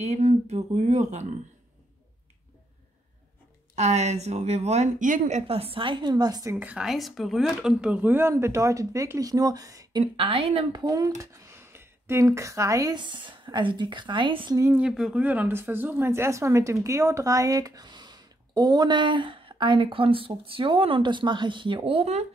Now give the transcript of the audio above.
Eben berühren. Also, wir wollen irgendetwas zeichnen, was den Kreis berührt, und berühren bedeutet wirklich nur in einem Punkt den Kreis, also die Kreislinie berühren. Und das versuchen wir jetzt erstmal mit dem Geodreieck ohne eine Konstruktion, und das mache ich hier oben.